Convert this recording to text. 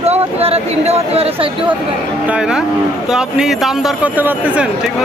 হতে পারে, তিনটে হতে পারে, চারটে হতে পারে। তাই না? তো আপনি দাম দর করতে পারতেছেন ঠিক?